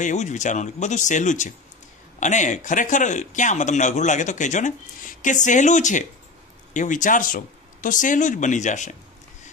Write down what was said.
એવું જ વિચારવાનું, બધું સહેલું જ છે. અને ખરેખર ક્યાં આમાં તમને અઘરું લાગે તો કહેજો ને કે સહેલું છે એવું વિચારશો તો સહેલું જ બની જશે.